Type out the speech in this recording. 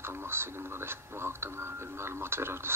Almaq istəyirdim qardaş, bu haqda mənə bir məlumat verərdiniz.